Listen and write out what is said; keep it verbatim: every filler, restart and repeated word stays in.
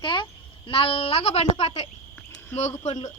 నల్లగా పండిపోతాయి మోగు పండ్లు.